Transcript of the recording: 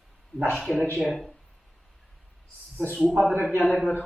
Na szkielecie ze słupa drewnianego.